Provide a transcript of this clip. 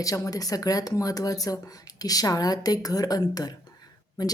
याच्यामध्ये सगळ्यात महत्त्वाचं की शाळा ते घर अंतर म्हणजे.